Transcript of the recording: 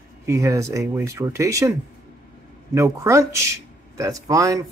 He has a waist rotation. No crunch. That's fine.